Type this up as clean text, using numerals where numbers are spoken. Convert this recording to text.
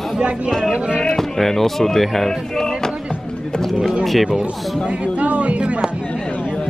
And also they have the cables.